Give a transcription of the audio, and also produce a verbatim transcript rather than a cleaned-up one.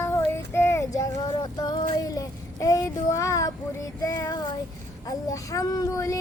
হইতে জাগ্রত হইলে এই দোয়া পড়িতে হয়, আলহামদুলিল্লাহ।